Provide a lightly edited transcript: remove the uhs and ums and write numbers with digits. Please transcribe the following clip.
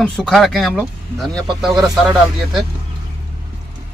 हम सूखा रखे हैं हम लोग, धनिया पत्ता वगैरह सारा डाल दिए थे।